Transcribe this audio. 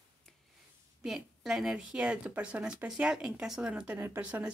Bien, la energía de tu persona especial, en caso de no tener persona